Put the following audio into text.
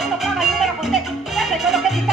Uno prova il numero con te, questo è quello che ti.